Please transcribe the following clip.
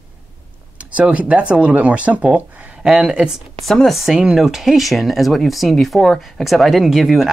So that's a little bit more simple, and it's some of the same notation as what you've seen before, except I didn't give you an